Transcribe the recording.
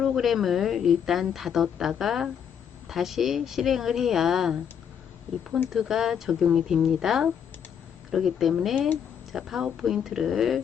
프로그램을 일단 닫았다가 다시 실행을 해야 이 폰트가 적용이 됩니다. 그렇기 때문에 자, 파워포인트를